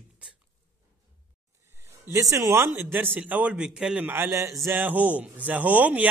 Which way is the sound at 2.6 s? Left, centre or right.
Right.